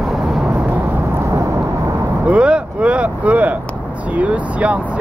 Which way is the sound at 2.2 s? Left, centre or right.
Centre.